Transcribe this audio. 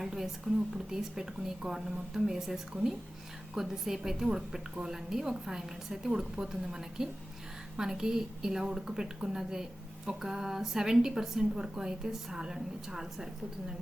వేసుకుని ఇప్పుడు తీసి పెట్టుకుని కార్న్ మొత్తం వేసేసుకుని కొద్దిసేపు అయితే ఉడకపెట్టుకోవాలండి. ఒక 5 మినిట్స్ అయితే ఉడికిపోతుంది మనకి. ఇలా ఉడకపెట్టుకున్నది ఒక 70% వరకు అయితే చాలండి, చాలా సరిపోతుందండి.